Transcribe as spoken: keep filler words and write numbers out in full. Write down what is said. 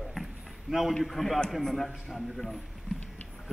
Now when you come back in the next time, you're gonna.